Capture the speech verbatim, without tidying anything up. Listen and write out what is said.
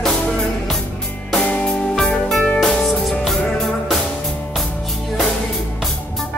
Is burning, such a burner here.